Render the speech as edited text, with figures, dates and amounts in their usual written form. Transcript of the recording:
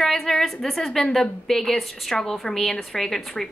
Moisturizers. This has been the biggest struggle for me in this fragrance-free